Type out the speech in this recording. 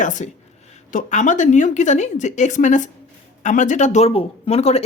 আছে। তো আমাদের নিয়ম কি জানি যে এক্স মাইনাস আমরা যেটা ধরবো, মনে করো।